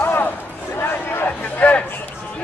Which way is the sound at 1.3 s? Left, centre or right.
Left.